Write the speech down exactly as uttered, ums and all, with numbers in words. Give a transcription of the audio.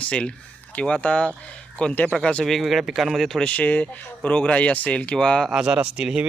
असेल किंवा आता कोणत्याही प्रकारचं वेगवेगळ्या पिकांमध्ये थोडेसे रोगराई असेल किंवा आजार असतील, हे.